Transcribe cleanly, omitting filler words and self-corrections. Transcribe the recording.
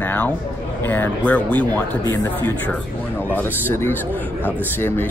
Now and where we want to be in the future. And a lot of cities have the same.